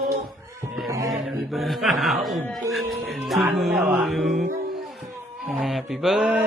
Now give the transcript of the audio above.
Happy birthday to you. Happy birthday.